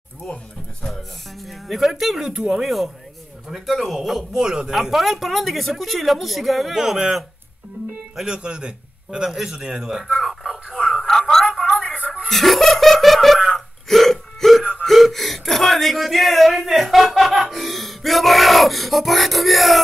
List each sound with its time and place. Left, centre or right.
0.8 s speech: centre
4.3 s speech: centre
8.3 s a man's voice: centre
10.0 s a sound: centre
10.9 s music: centre
12.3 s laughter: centre
13.6 s hiccup: centre
14.8 s speech: centre